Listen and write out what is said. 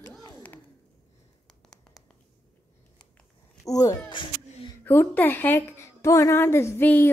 Look, who the heck put on this video?